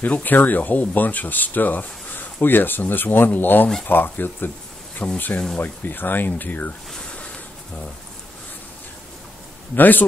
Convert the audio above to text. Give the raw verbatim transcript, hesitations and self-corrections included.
It'll carry a whole bunch of stuff. Oh yes, and this one long pocket that comes in like behind here. Uh, nice.